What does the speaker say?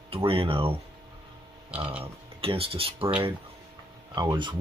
3-0. Against the spread, I was